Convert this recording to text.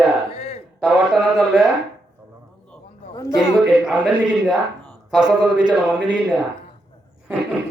টাওয়ারটা না ধরলে কিন্তু আনবেন নি কিনা? 5,000 বেচে মানবেন কিনা?